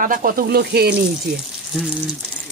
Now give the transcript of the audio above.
দাদা কতগুলো খেয়ে নিয়েছে।